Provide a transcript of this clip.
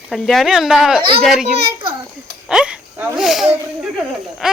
കല്യാണി കണ്ടാ വിചാരിക്കും.